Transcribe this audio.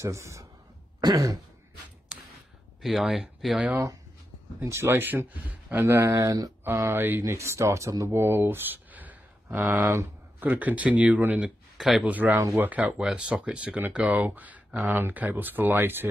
Of PIR insulation, and then I need to start on the walls. Got to continue running the cables around, work out where the sockets are going to go and cables for lighting.